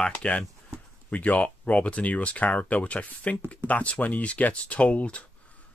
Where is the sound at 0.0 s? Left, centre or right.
Left.